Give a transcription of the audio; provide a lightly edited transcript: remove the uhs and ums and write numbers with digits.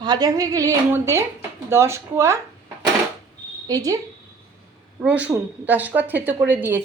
ভাজা হয়ে গেলে এর মধ্যে 10 কোয়া এই যে রসুন 10 কোয়া থেতো করে দিয়েছি।